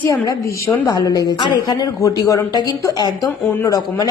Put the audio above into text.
আমরা ভীষণ ভালো লেগেছে। আর এখানের ঘটি গরমটা কিন্তু একদম অন্যরকম, মানে।